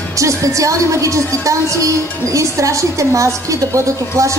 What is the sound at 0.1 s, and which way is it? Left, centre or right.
A woman's voice, right.